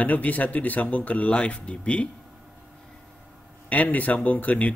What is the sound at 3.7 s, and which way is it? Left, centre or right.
Speech, left.